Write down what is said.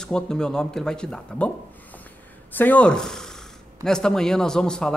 Desconto no meu nome que ele vai te dar, tá bom? Senhor, nesta manhã nós vamos falar.